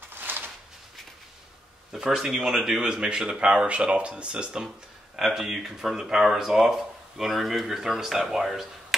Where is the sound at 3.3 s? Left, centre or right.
Right.